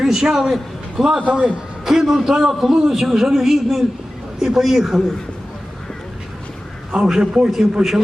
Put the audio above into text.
Кричали, плакали, кинув той клуночок жалюгідний і поїхали. А вже потім почали.